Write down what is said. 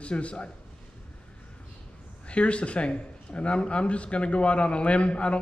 Suicide. Here's the thing, and I'm just going to go out on a limb. I don't